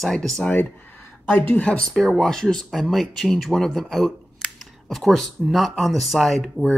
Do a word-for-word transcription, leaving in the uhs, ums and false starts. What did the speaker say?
Side to side. I do have spare washers. I might change one of them out. Of course, not on the side where